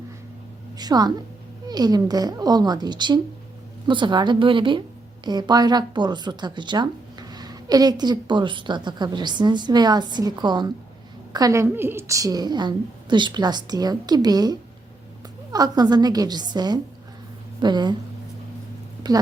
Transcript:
Şu an elimde olmadığı için bu sefer de böyle bir bayrak borusu takacağım. Elektrik borusu da takabilirsiniz veya silikon, kalem içi, yani dış plastiği gibi aklınıza ne gelirse böyle.